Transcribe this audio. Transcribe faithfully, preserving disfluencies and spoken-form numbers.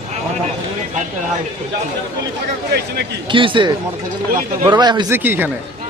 কি হয়েছে বড় ভাই, হয়েছে কি এখানে?